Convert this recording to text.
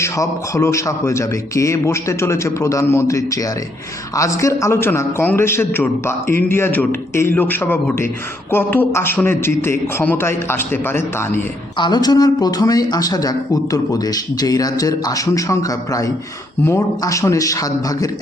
সব খোলসা হয়ে যাবে কে বসতে চলেছে প্রধানমন্ত্রীর চেয়ারে। আজকের আলোচনা কংগ্রেসের জোট বা ইন্ডিয়া জোট এই লোকসভা ভোটে কত আসনে জিতে ক্ষমতায় আসতে পারে তা নিয়ে। আলোচনার প্রথমেই আসা যাক উত্তরপ্রদেশ, যেই রাজ্যের আসন সংখ্যা প্রায় মোট আসনের 7 ভাগের।